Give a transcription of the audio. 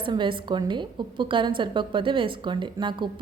వేసుకోండి. ఉప్పు కారం సరిపోకపోతే వేసుకోండి. నాకు ఉప్పు.